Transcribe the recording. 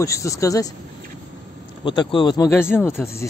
Хочется сказать, вот такой вот магазин вот это здесь.